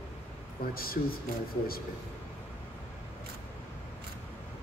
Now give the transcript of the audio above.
Might soothe my voice a bit.